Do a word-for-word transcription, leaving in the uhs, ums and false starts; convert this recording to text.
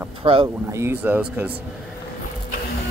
A pro when I use those, 'cause